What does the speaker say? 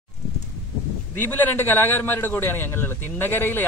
ദ്വീപിലെ രണ്ട് കലാകാരന്മാരുടെ കൂടെയാണ് ഞങ്ങളുള്ളത്. തിണ്ണകരയിലെ